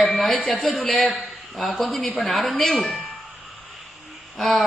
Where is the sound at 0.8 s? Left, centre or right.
Centre.